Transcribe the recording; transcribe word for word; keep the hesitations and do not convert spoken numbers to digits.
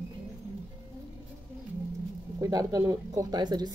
Cuidado pra não cortar essa de